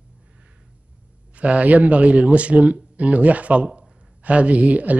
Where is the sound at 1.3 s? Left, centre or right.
Right.